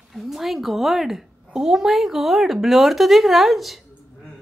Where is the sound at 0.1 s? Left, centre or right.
Centre.